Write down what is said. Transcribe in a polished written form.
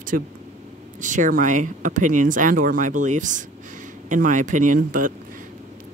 To share my opinions and or my beliefs, in my opinion, but.